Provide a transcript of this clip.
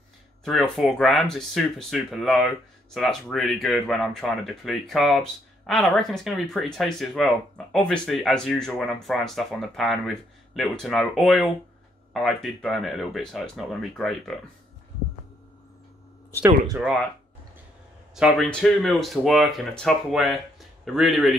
3 or 4 grams. It's super, super low. So that's really good when I'm trying to deplete carbs. And I reckon it's going to be pretty tasty as well. Obviously, as usual, when I'm frying stuff on the pan with little to no oil, I did burn it a little bit, so it's not going to be great, but still looks all right. So I bring 2 meals to work in a Tupperware. They're really, really